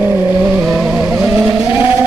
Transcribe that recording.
(no speech)